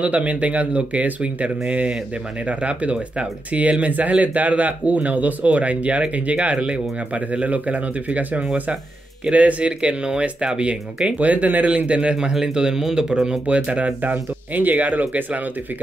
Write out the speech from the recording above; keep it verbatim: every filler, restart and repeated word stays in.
También tengan lo que es su internet de manera rápida o estable. Si el mensaje le tarda una o dos horas en, en llegarle o en aparecerle lo que es la notificación en WhatsApp, quiere decir que no está bien, ¿ok? Pueden tener el internet más lento del mundo, pero no puede tardar tanto en llegar lo que es la notificación.